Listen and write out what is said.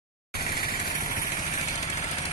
(no speech)